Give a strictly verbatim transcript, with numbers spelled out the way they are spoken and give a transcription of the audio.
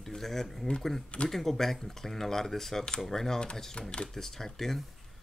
Do that. We can we can go back and clean a lot of this up. So right now I just wanna get this typed in.